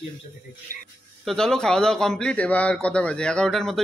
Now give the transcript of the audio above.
তো চলো খাওয়া দাওয়া কমপ্লিট। এবার কটা বাজে? 11টার মতো।